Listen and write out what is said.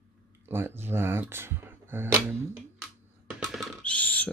Like that. So.